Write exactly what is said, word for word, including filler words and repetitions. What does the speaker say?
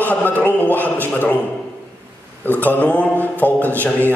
واحد مدعوم وواحد مش مدعوم. القانون فوق الجميع.